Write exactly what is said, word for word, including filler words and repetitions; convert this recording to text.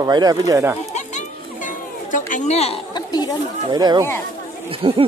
Váy đẹp đấy nhỉ nào? Cho anh nè, cắt đi đó. Váy đẹp không?